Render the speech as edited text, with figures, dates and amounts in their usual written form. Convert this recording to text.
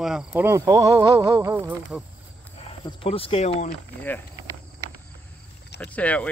Wow. Hold on. Ho, ho, ho, ho, ho, ho, ho. Let's put a scale on him. Yeah. I'd say that